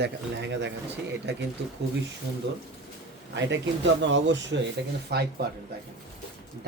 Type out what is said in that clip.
লেহেঙ্গা দেখাচ্ছি, এটা কিন্তু খুবই সুন্দর। আর এটা কিন্তু আপনার অবশ্যই, এটা কিন্তু 5 পার্টের দেখেন।